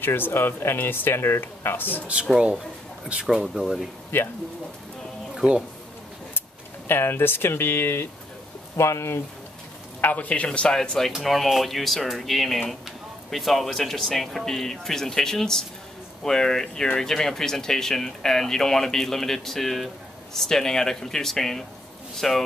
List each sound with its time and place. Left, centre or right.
0.0 s speech: left
2.3 s speech: centre
4.1 s speech: left
5.4 s speech: centre
6.9 s speech: left
10.0 s speech: left; by 22.4 s centre